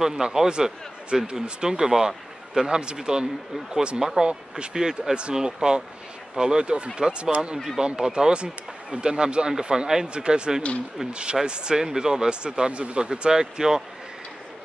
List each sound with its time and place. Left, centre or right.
0.1 s speech: centre; by 7.5 s right
7.5 s speech: centre
7.8 s speech: right